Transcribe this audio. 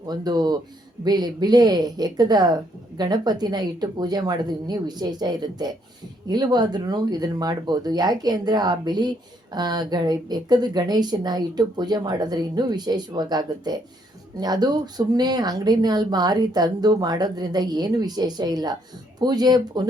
ಒಂದು ಬಿಳಿ ಬಿಳಿ ಎಕ್ಕದ ಗಣಪತಿನ ಇಟ್ಟು ಪೂಜೆ ಮಾಡೋದು ಇನ್ನೂ ವಿಶೇಷ ಇರುತ್ತೆ. ಇಲ್ಲವಾದ್ರೂ ಇದನ್ನು ಮಾಡ್ಬೋದು. ಯಾಕೆ ಅಂದರೆ ಆ ಬಿಳಿ ಎಕ್ಕದ ಗಣೇಶನ ಇಟ್ಟು ಪೂಜೆ ಮಾಡಿದ್ರೆ ಇನ್ನೂ ವಿಶೇಷವಾಗುತ್ತೆ. ಅದು ಸುಮ್ಮನೆ ಅಂಗಡಿನಲ್ಲಿ ಮಾರಿ ತಂದು ಮಾಡೋದ್ರಿಂದ ಏನು ವಿಶೇಷ ಇಲ್ಲ. ಪೂಜೆ.